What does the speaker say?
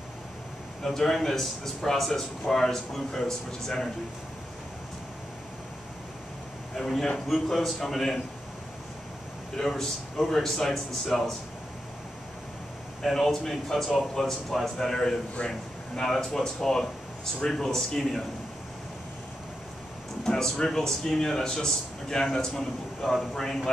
Now during this process requires glucose, which is energy. And when you have glucose coming in, it overexcites the cells and ultimately cuts off blood supply to that area of the brain. Now that's what's called cerebral ischemia. Now cerebral ischemia, that's just, again, that's when the brain